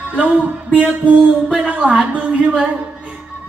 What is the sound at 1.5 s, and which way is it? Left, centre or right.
Speech, centre.